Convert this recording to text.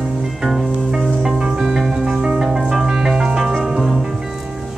(no speech)